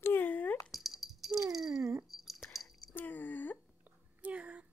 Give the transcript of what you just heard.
Yeah. Yeah. Yeah. Yeah.